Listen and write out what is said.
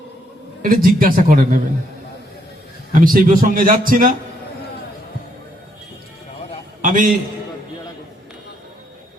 এটা জিজ্ঞাসা করে নেবেন। আমি সেই প্রসঙ্গে যাচ্ছি না। আমি।